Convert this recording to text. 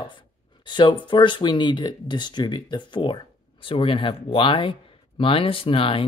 So first we need to distribute the 4. So we're going to have y minus 9.